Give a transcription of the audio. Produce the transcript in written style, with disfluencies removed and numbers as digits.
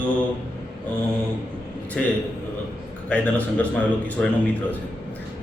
છે કાયદાના સંઘર્ષમાં આવેલો કિશોર એનો મિત્ર છે.